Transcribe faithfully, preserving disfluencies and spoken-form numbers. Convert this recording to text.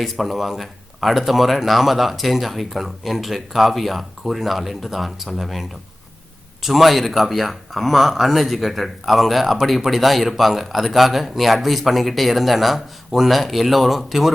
பண்ணுவாங்க. அடுத்த முறை நாம தான் சேஞ்ச் ஆகிக்கணும் என்று காவியா கூறினாள் என்று தான் சொல்ல வேண்டும். சும்மா இரு காவியா, அம்மா அன்எஜுகேட்டட், அவங்க அப்படி இப்படி தான் இருப்பாங்க. அதுக்காக நீ அட்வைஸ் பண்ணிக்கிட்டே இருந்தேன்னா உன்னை எல்லோரும் திமிரு.